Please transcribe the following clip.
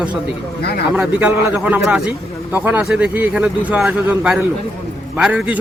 10টার দিকে। আমরা বিকালবেলা যখন আমরা আসি তখন আসে দেখি এখানে 200-250 জন বাইরের লোক, বাইরের কিছু।